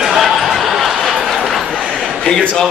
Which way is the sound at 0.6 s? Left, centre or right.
Centre.